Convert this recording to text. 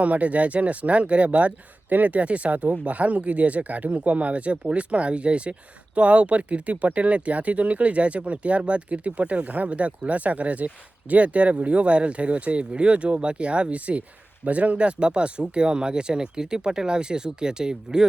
માટે જાય છે અને સ્નાન કર્યા બાદ તેને ત્યાંથી સાધુઓ બહાર મૂકી દે છે, કાઢી મૂકવામાં આવે છે, પોલીસ પણ આવી જાય છે. તો આ ઉપર કીર્તિ પટેલને ત્યાંથી તો નીકળી જાય છે, પણ ત્યારબાદ કીર્તિ પટેલ ઘણા બધા ખુલાસા કરે છે, જે અત્યારે વિડીયો વાયરલ થઈ રહ્યો છે. એ વિડીયો જો. બાકી આ વિશે બજરંગદાસ બાપા શું કહેવા માગે છે અને કીર્તિ પટેલ આ વિશે શું કહે છે એ વિડીયો.